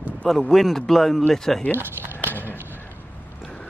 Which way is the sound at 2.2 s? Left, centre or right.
Left.